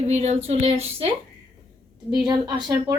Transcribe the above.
বিড়াল চলে আসছে। বিড়াল আসার পর।